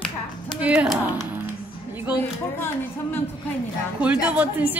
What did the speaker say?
이야, 이거 폴카 언니 1000명 축하입니다. 골드 버튼.